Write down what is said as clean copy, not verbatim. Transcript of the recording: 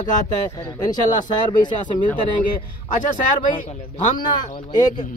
मुलाकात है इंशाल्लाह, सहर भाई से ऐसे मिलते रहेंगे। अच्छा सहर भाई, हम ना एक।